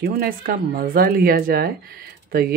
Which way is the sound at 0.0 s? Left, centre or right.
Right.